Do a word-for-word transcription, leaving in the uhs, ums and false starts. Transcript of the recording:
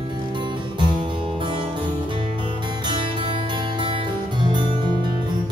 (no speech)